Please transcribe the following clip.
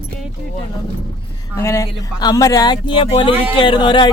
അങ്ങനെ അമ്മ രാജ്ഞിയെ പോലെ ഇരിക്കുകയായിരുന്നു. ഒരാഴ്ച.